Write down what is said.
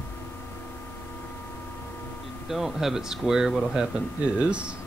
If you don't have it square, what'll happen is